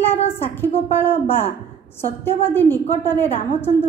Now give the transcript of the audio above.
ଜିଲ୍ଲାର ସାକ୍ଷୀଗୋପାଳ ବା ସତ୍ୟବାଦୀ ନିକଟରେ ରାମଚନ୍ଦ୍ର।